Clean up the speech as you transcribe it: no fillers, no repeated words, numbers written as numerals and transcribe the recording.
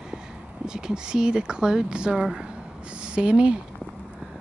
As you can see, the clouds are semi.